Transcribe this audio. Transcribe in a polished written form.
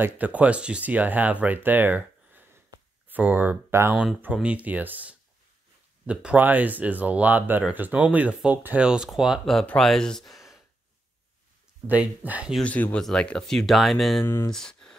Like the quest you see I have right there for Bound Prometheus. The prize is a lot better because normally the Folktails prizes, they usually was like a few diamonds.